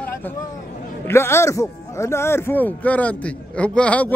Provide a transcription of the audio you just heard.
لا عارفه، أنا عارفه garantie. هو.